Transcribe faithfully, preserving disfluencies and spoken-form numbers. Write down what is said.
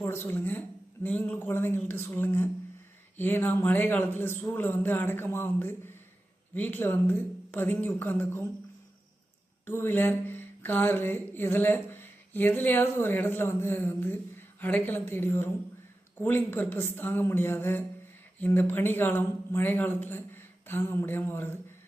போட சொல்லுங்கள். நீங்களும் குழந்தைங்கள்ட்ட சொல்லுங்கள். ஏன்னா மழை காலத்தில் சூளை வந்து அடக்கமாக வந்து வீட்டில் வந்து பதுங்கி உட்காந்துக்கும். Two wheeler, car, எதில் எதுலையாவது ஒரு இடத்துல வந்து அது வந்து அடைக்கலம் தேடி வரும். கூலிங் பர்பஸ் தாங்க முடியாத இந்த பனிக்காலம் மழை காலத்தில் தாங்க முடியாமல் வருது.